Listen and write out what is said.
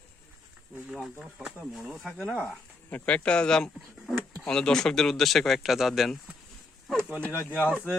নাম তো সব মনেও থাকে না। কয়েকটা যা আমাদের দর্শকদের উদ্দেশ্যে কয়েকটা যা দেন। কলিরা দেওয়া হচ্ছে।